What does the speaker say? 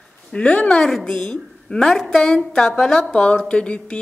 Le mardi, Martin tape à la porte du